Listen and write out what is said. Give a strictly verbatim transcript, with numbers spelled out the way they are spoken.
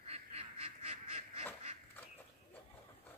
(no speech)